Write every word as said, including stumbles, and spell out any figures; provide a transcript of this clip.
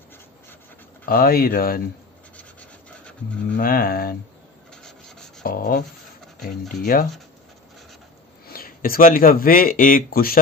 Iron Man of India. इसके बाद लिखा वे एक कुशल।